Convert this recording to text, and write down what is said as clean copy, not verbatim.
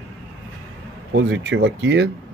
Positivo aqui.